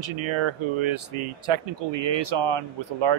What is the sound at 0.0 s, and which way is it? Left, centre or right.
Speech, right.